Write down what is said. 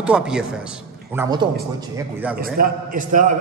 A piezas. Una moto o un coche, cuidado, eh. Esta.